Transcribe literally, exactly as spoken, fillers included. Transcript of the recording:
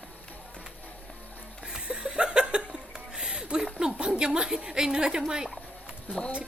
อุ้ยขนมปังจะไหมไอเนื้อจะไหม หลบที่